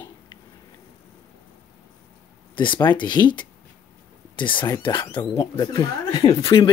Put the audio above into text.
Despite the heat, despite the